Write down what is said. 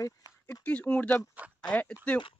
21 ऊँट जब आए, इतने।